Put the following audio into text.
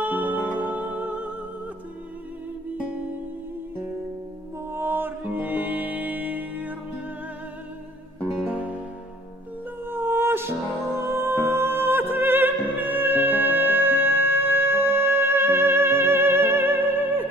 Lasciatemi morire. Lasciatemi.